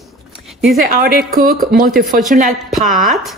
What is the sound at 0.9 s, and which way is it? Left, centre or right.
A woman's voice, right.